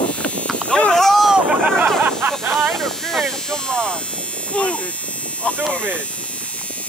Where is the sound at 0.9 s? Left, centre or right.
Centre.